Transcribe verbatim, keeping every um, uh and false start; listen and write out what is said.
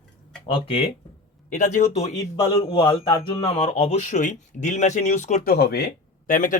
ওকে, এটা যেহেতু ইট বালুর ওয়াল, তার জন্য আমার অবশ্যই drill machine use করতে হবে। তাই আমি একটা।